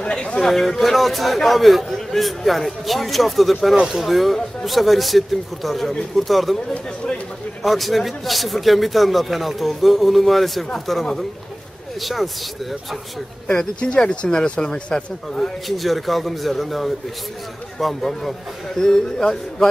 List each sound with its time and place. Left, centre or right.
0.0 s chatter: left
0.4 s speech: centre
7.6 s speech: centre
13.5 s speech: centre
15.4 s speech: centre
18.8 s speech: centre